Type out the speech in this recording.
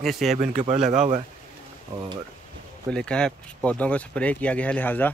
ये सेब इनके ऊपर लगा हुआ है और को लिखा है पौधों को स्प्रे किया गया है, लिहाजा।